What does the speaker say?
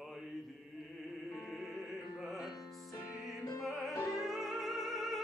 Dime si me.